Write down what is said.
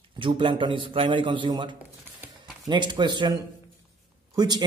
Zooplankton is primary consumer. Next question, which